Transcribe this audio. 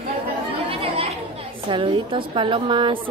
Saluditos, palomas.